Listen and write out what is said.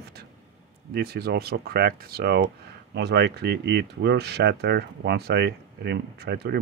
This is also cracked, so most likely it will shatter once I try to remove.